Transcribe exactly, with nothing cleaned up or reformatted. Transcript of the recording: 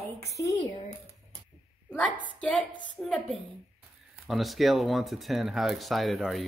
Here. Let's get snipping. On a scale of one to ten, how excited are you?